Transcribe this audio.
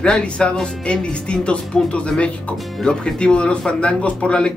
realizados en distintos puntos de México. El objetivo de los fandangos por la